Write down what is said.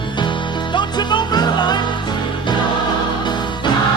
Don't you know my life?